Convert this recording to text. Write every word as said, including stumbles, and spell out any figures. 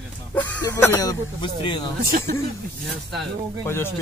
Тебе меня быстрее, нахуй. Не оставят. Пойдешь.